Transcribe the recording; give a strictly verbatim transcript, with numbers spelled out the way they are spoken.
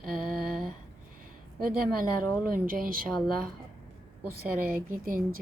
Ee, ödemeler olunca inşallah bu seraya gidince.